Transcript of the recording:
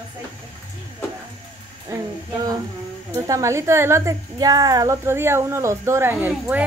Entonces, los tamalitos de elote ya al otro día uno los dora en el fuego.